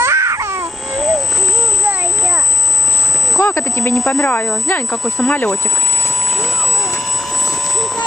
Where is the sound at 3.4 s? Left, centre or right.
Left.